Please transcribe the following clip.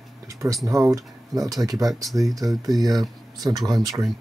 Just press and hold, and that'll take you back to the central home screen.